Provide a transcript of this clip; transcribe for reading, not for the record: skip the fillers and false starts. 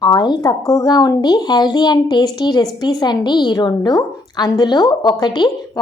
Oil తక్కువగా ఉండి healthy and tasty recipes అండి ఈ రెండు. అందులో ఒకటి.